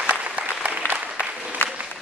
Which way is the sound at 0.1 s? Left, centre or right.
Right.